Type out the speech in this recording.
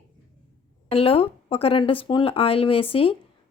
అందులో ఒక 2 స్పూన్లు ఆయిల్ వేసి.